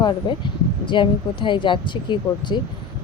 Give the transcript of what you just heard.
পারবে যে আমি কোথায় যাচ্ছি, কী করছি।